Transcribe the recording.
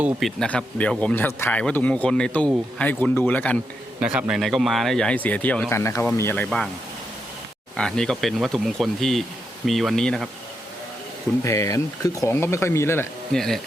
ตู้ปิดนะครับ เดี๋ยวผมจะถ่ายวัตถุมงคลในตู้ให้คุณดูแล้วกันนะครับไหนๆก็มาแล้วอย่าให้เสียเที่ยวแล้วกันนะครับ ว่ามีอะไรบ้าง นี่ก็เป็นวัตถุมงคลที่มีวันนี้นะครับ ขุนแผนคือของก็ไม่ค่อยมีแล้วแหละเนี่ย